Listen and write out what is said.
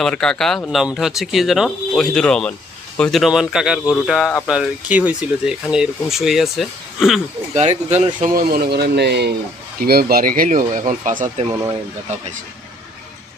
আমার কাকা, নামটা হচ্ছে কি যেন, ওহিদুর রহমান। ওহিদুর রহমান কাকার গরুটা আপনার কি হয়েছিল যে এখানে এরকম শুয়ে আছে? গাড়ি উঠানোর সময় মনে করেন এই কিভাবে বাড়ি খাইলো, এখন পাচাতে মনে হয় ব্যথা পাইছে।